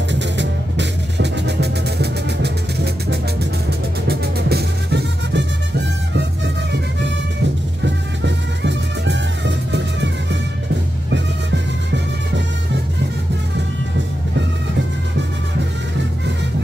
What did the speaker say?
(no speech)